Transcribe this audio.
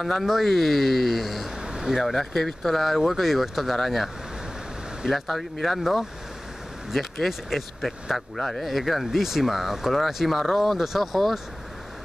Andando y la verdad es que he visto el hueco y digo, esto es de araña. Y la he estado mirando y es que es espectacular, ¿eh? Es grandísima, color así marrón, dos ojos.